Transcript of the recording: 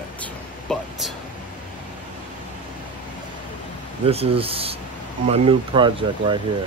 But this is my new project right here.